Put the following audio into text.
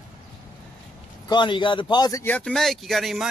Connor, you got a deposit you have to make. You got any money?